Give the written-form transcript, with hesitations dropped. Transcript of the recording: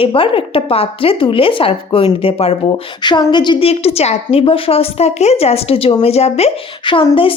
এবার একটা পাত্রে তুলে সার্ভ করে নিতে পারবো। সঙ্গে যদি একটু চাটনি বা সস থাকে, জাস্ট জমে যাবে। সন্ধ্যায়।